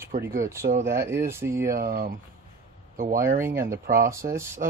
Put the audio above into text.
Pretty good. So that is the wiring and the process.